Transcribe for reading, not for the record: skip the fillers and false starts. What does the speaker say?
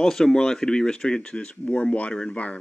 Also more likely to be restricted to this warm water environment.